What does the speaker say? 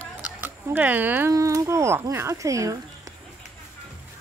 Cái ngọt ngào thì.